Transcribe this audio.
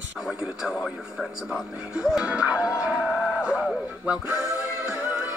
I want you to tell all your friends about me. Welcome.